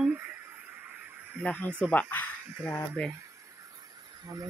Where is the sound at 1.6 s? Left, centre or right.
Left.